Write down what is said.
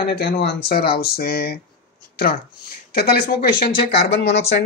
અને તેનો આન્સર આવશે 3. 43મો ક્વેશ્ચન છે, કાર્બન મોનોક્સાઇડ.